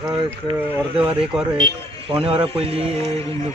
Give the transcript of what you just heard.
एक अर्दे वर, एक वर, एक पावणे वरां पयलीं.